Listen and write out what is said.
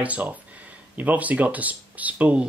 Off. You've obviously got to spool